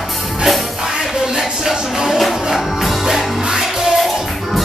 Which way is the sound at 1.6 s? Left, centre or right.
Centre.